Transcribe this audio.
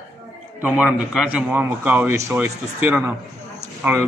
To moram da kažem, ovamo kao više ovo je istostirano, ali.